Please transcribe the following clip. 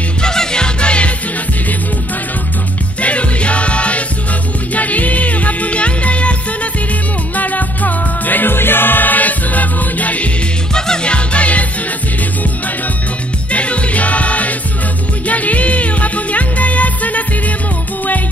Ukhafumianga Yesu nasili mumaloko. Haleluya, Yesu wabunyali. Ukhafumianga Yesu nasili mumaloko. Haleluya, Yesu wabunyali. Ukhafumianga Yesu nasili mumaloko. Haleluya, Yesu wabunyali. Ukhafumianga Yesu nasili mubuweyi.